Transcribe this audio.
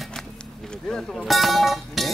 Dile a tu mamá.